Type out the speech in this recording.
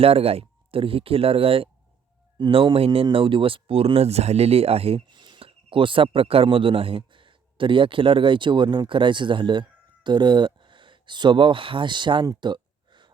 खिलार गाय, तर ही खिलार गाय 9 महिने 9 दिवस पूर्ण झालेली आहे. कोसा प्रकारमधून आहे. तर या खिलार गायचे वर्णन करायचं झालं तर स्वभाव हा शांत.